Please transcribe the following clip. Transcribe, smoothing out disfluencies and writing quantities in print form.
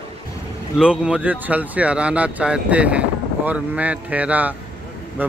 लोग मुझे छल से हराना चाहते हैं और मैं ठहरा।